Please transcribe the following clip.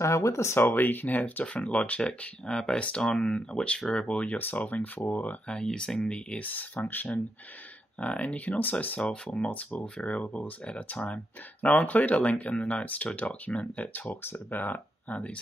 With the solver, you can have different logic based on which variable you're solving for using the S function. And you can also solve for multiple variables at a time. And I'll include a link in the notes to a document that talks about these.